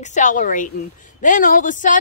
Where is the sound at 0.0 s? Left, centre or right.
Left.